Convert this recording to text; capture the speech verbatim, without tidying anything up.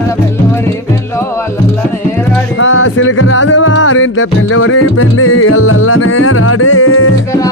సిలిక రాజువారింట పెళ్ళెవరి పెళ్లి అల్లల్లనే రాడి.